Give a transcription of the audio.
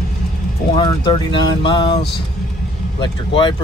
439 miles, electric wiper.